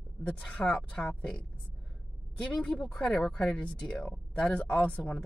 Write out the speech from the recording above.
the top, top things. Giving people credit where credit is due. That is also one of the